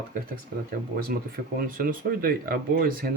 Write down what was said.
Так сказати, або з модифікованою синусоїдою, або з.